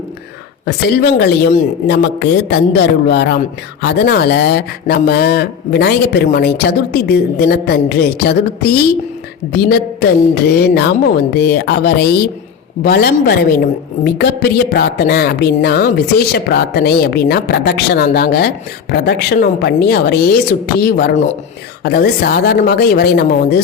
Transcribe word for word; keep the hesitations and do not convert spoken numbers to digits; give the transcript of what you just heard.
செல்வங்களையும் நமக்கு தந்தருள்வாராம். அதனால் நம்ம விநாயகர் பெருமானை சதுர்த்தி தி தினத்தன்று சதுர்த்தி தினத்தன்று நாம் வந்து அவரை வலம் வர வேண்டும். மிகப்பெரிய பிரார்த்தனை அப்படின்னா, விசேஷ பிரார்த்தனை அப்படின்னா பிரதட்சணம் தாங்க. பிரதட்சணம் பண்ணி அவரையே சுற்றி வரணும். அதாவது சாதாரணமாக இவரை நம்ம வந்து.